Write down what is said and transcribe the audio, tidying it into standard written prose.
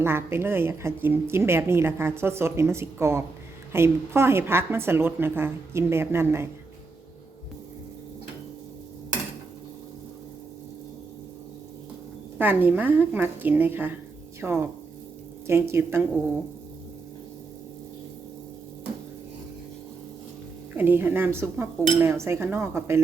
ลาดไปเลยอะค่ะ กินแบบนี้แหละค่ะ สดๆนี่มันสิกรอบ ให้พ่อให้ผักมันสลดนะคะ กินแบบนั้นแหละ บ้านนี้มากมักกินเลยค่ะ ชอบ แกงจืดตังโอ อันนี้น้ำซุปมาปรุงแล้วใส่ข้างนอกเข้าไป